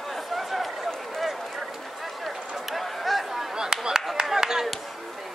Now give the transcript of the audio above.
Come on, come on.